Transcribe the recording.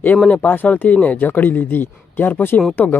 એ મને પાછળથી ને જકડી લીધી. ત્યાર પછી હું તો.